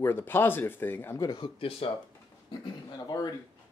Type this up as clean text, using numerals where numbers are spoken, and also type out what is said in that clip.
Where the positive thing, I'm going to hook this up, and I've already